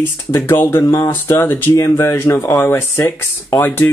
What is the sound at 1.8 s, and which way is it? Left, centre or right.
Speech, left.